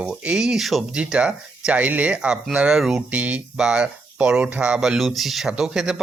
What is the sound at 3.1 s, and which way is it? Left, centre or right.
Speech, right.